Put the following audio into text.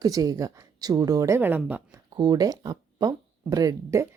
ചെയ്യുക. ചൂടോടെ വിളമ്പാം. കൂടെ അപ്പം, ബ്രെഡ്.